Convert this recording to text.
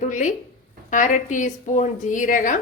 തുള്ളി, 1/2 ടീസ്പൂൺ ജീരകം.